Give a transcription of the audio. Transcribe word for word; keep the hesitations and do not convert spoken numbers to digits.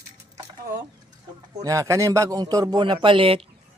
Oo. Pudpud. Nga kaning bagong turbo na palit.